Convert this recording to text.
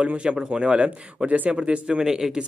Almost यहाँ पर होने वाला है। और जैसे यहाँ पर देखते हो मैंने एक इस